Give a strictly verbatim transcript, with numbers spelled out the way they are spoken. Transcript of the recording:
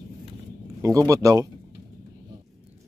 Ang gubot dong.